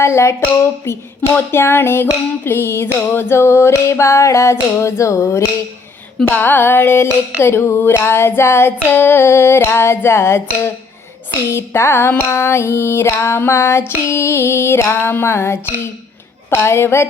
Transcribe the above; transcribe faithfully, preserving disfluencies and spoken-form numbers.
टोपी मोत्याने गुंफली, जो जो रे बाळा जो जो रे. बाळ लेकरू राजाच राजाच, सीतामाई रामाची रामाची. पार्वती.